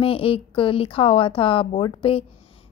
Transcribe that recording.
में एक लिखा हुआ था बोर्ड पे।